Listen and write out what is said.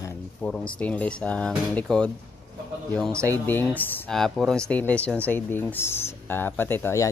Purong stainless ang likod. Yung sidings, purong stainless yung sidings, pati ito, ayan.